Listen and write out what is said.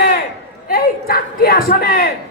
এই 4টি আসনে।